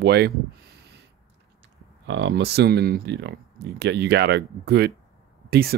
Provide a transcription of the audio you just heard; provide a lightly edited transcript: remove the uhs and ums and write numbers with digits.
Way. I'm assuming, you know, you got a good, decent